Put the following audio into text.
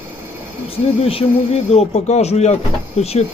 В слідуючому відео покажу, як точити.